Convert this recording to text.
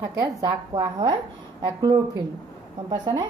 থাকে, যাক কোৱা হয় ক্ল'ৰফিল, গম পাইছানে?